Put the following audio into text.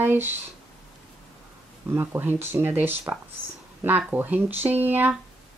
Uma correntinha de espaço. Na correntinha,